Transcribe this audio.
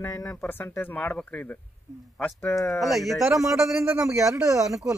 9% ಮಾಡ್ಬೇಕ್ರಿ ಇದು ಅಷ್ಟ. ಅಲ್ಲ, ಈ ತರ ಮಾಡೋದ್ರಿಂದ ನಮ್ಗೆ ಎರಡು ಅನುಕೂಲ.